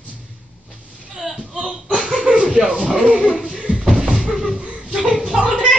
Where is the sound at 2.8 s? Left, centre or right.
Centre.